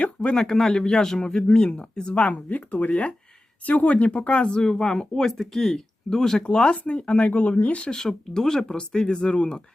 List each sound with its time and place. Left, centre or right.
0.0 s a sound: left
0.3 s speech: centre
6.4 s speech: left
7.9 s speech: centre